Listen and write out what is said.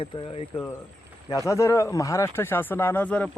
एक याचा जर महाराष्ट्र शासनानं जर.